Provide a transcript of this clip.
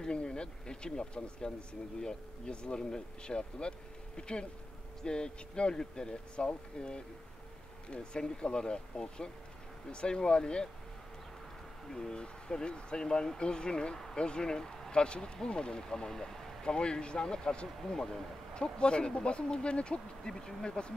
Günlüğüne hekim yapsanız kendisini diye yazılarını şey yaptılar. Bütün kitle örgütleri, sağlık sendikaları olsun. Sayın Valiye, tabii Sayın Valinin özrünün karşılık bulmadığını kamuoyunda, kamuoyu vicdanına karşılık bulmadığını Çok basın, bu basın bunun üzerine çok ciddi bir basın.